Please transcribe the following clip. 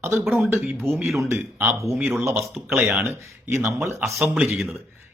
അത് ഇവിടെ ഉണ്ട്, ഈ ഭൂമിയിലുണ്ട്. ആ ഭൂമിയിലുള്ള വസ്തുക്കളെയാണ് ഈ നമ്മൾ അസംബിൾ ചെയ്യുന്നത്.